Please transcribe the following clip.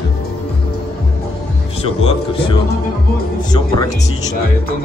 Все гладко, все практично.